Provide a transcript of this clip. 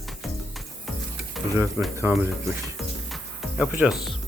Düzeltmek, tamir etmek. Yapacağız.